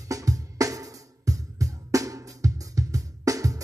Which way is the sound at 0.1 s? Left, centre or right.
Right.